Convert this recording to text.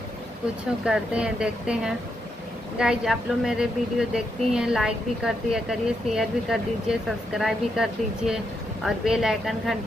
कुछ करते हैं, देखते हैं। गाइज आप लोग मेरे वीडियो देखती हैं, लाइक भी कर दिया करिए, शेयर भी कर दीजिए, सब्सक्राइब भी कर दीजिए और बेल आइकन घंटी।